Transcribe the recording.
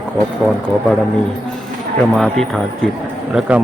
ขอพรขอบารมี ก็มาอธิษฐานจิตแล้วก็